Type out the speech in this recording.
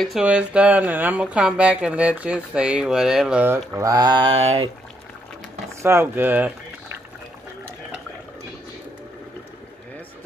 Till it's done, and I'm gonna come back and let you see what it look like. So good. It's